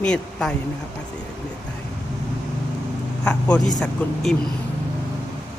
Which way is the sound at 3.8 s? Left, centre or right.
Centre.